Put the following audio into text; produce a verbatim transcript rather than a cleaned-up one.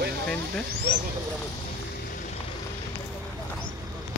La gente.